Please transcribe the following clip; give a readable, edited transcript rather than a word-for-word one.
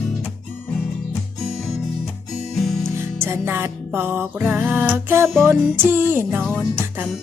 ถนัดบอกรักแค่บนที่นอนทำ